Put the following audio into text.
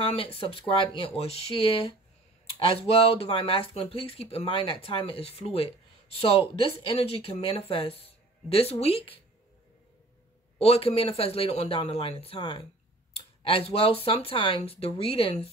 Comment, subscribe, and or share. As well, Divine Masculine, please keep in mind that timing is fluid. So this energy can manifest this week, or it can manifest later on down the line of time. As well, sometimes the readings